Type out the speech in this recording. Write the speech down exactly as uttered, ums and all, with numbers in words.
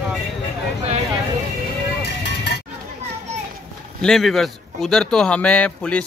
ले व्यूअर्स, उधर तो हमें पुलिस।